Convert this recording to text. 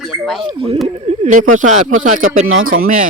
ขียนไว้ให้คนดู เรียกพ่อชาติพ่อชาติก็เป็นน้องของแม่